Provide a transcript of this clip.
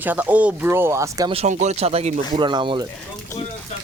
ছাতা। ও ব্রো, আজকে আমি শঙ্করের ছাতা কিনবো পুরানো আমলের।